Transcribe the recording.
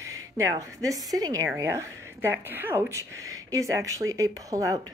Now, this sitting area, that couch is actually a pull-out.